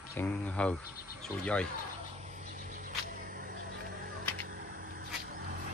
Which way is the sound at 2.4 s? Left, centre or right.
Right.